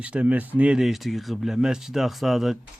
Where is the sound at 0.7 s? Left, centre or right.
Centre.